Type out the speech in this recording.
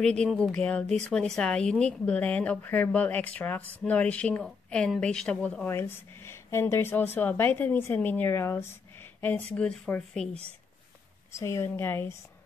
Read in Google, this one is a unique blend of herbal extracts, nourishing and vegetable oils, and there's also a vitamins and minerals, and it's good for face. So yun guys.